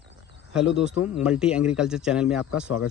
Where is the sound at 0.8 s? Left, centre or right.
Centre.